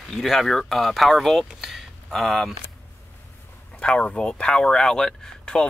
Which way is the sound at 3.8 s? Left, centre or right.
Centre.